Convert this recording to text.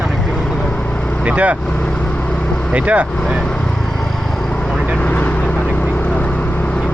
এটা এটা হ্যাঁ।